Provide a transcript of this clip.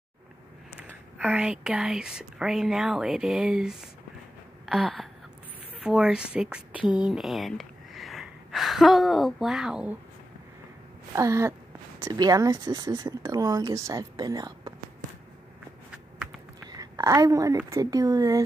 Alright guys, right now it is 4:16 and oh wow. To be honest, this isn't the longest I've been up. I wanted to do this.